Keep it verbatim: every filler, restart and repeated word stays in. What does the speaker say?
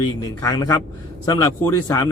อีกหนึ่งครั้งนะครับสำหรับคู่ที่สาม